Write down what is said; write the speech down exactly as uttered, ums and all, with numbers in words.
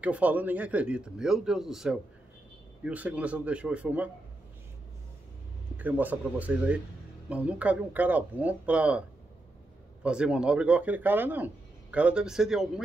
Que eu falando, ninguém acredita. Meu Deus do céu. E o segurança não deixou eu filmar. Queria mostrar pra vocês aí. Mas eu nunca vi um cara bom pra fazer manobra igual aquele cara, não. O cara deve ser de alguma